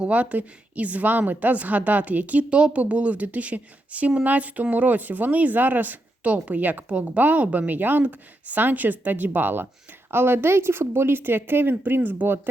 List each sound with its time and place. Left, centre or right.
0.0 s a woman's voice: right
6.8 s a woman's voice: right
10.1 s a woman's voice: right